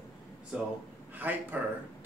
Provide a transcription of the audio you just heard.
So hyper.